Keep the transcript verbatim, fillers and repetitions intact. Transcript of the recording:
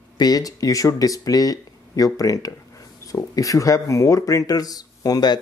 page you should display your printer. So if you have more printers on the